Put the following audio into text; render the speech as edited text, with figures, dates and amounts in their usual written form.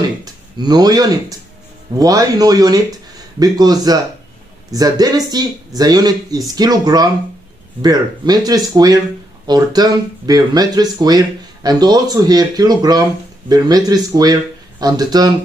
Unit, no unit. Why no unit? Because the density, the unit is kilogram per meter square or ton per meter square, and also here kilogram per meter square and ton.